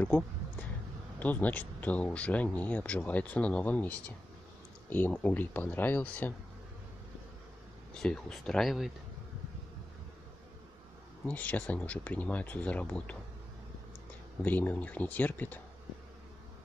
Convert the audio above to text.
То значит, уже они обживаются на новом месте. Им улей понравился, все их устраивает. И сейчас они уже принимаются за работу. Время у них не терпит.